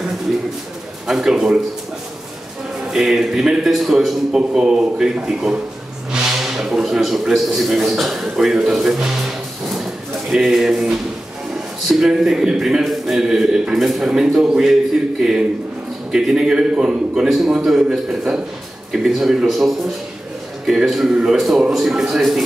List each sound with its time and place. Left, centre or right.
1.0 s a man's voice: centre
2.9 s a man's voice: centre